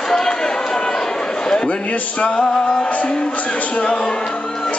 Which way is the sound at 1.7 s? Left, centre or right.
Left.